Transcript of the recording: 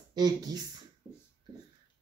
X.